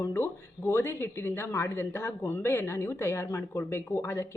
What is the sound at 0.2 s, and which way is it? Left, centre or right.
Speech, left.